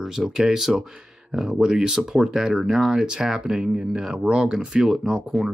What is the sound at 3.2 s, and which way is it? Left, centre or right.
Speech, centre.